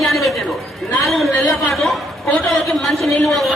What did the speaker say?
అని పెట్టిండు. 4 నెలల పాటు కోటలోకి మంచి నీళ్లు కూడా.